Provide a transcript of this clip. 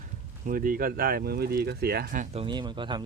มือดีก็ได้มือไม่ดีก็เสียฮะตรงนี้มันก็ทำ